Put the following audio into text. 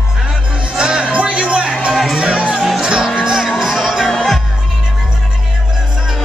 Where you at? Talking, she was on her. We need everyone in the air with us.